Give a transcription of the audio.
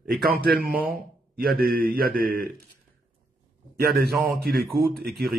Et quand elle ment, il y a des gens qui l'écoutent et qui